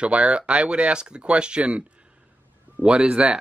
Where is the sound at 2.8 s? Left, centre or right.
Right.